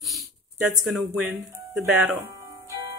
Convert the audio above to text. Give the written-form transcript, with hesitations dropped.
that's going to win the battle.